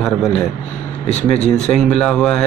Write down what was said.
Herbal है। इसमें ginseng मिला हुआ है।